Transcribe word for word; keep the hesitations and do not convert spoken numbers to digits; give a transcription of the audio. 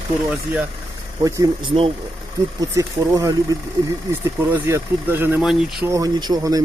Корозія. Потім знов тут по цих порогах любить лізти корозія, тут навіть нема нічого, нічого.